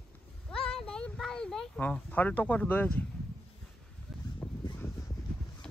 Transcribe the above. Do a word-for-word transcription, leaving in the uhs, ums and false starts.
와, 내 발, 내. 어, 발을 똑바로 넣어야지.